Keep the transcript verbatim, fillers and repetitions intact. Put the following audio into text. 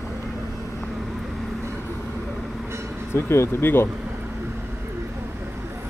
Security, big up.